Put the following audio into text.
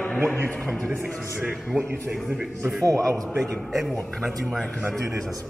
We want you to come to this exhibition. We want you to exhibit. Before, I was begging everyone, can I do mine? Can I do this? I said,